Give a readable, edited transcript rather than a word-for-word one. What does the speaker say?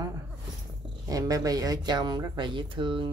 Em baby ở trong rất là dễ thương.